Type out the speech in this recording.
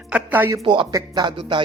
At tayo po, apektado tayo.